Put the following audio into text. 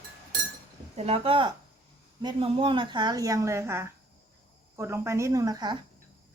เสร็จแล้วก็ เม็ดมะม่วงนะคะ เรียงเลยค่ะ กดลงไปนิดนึงนะคะ